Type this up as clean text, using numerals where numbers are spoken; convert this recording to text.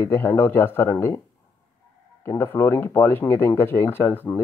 అయితే hand over చేస్తారండి. కింద ఫ్లోరింగ్కి పాలిషింగ్ అయితే ఇంకా చేయించాల్సి ఉంది.